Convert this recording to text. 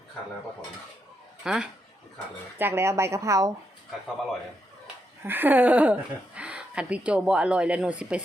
ขาดแล้วป้าถอน ฮะ ขาดเลย จากแล้วใบกะเพรา ขาดความอร่อยอะ คันพี่โจบอกอร่อยแล้วหนูสิไป